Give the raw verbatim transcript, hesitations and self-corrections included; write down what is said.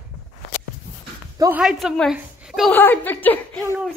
Go hide somewhere. Go hide, Victor. I don't know.